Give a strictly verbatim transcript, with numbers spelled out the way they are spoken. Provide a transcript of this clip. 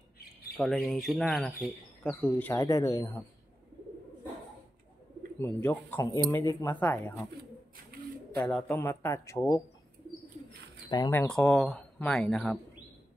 กรณีชุดหน้านะคือก็คือใช้ได้เลยนะครับ เหมือนยกของ เอ็ม เอ็กซ์ มาใส่ครับ แต่เราต้องมาตัดโช้ค แปลงแผงคอใหม่นะครับ